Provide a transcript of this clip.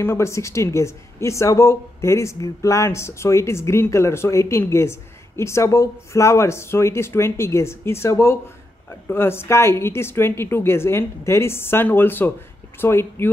Remember 16 gauge. It's above there is plants, so it is green color, so 18 gauge. It's above flowers, so it is 20 gauge. It's above sky, it is 22 gauge, and there is sun also, so you